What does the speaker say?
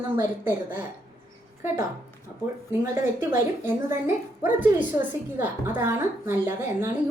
വരുത്തരുത് കേട്ടോ. അപ്പോൾ നിങ്ങളുടെ വ്യക്തി വരും എന്ന് തന്നെ ഉറച്ചു വിശ്വസിക്കുക, അതാണ് നല്ലത് എന്നാണ്.